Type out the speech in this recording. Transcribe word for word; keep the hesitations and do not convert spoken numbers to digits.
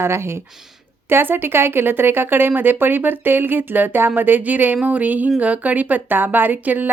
आहे. त्यासाठी काय केलं तर एका कढईमध्ये पळीभर तेल घेतलं, त्यामध्ये जिरे, मोहरी, हिंग, कढीपत्ता, बारीक चिरलेला.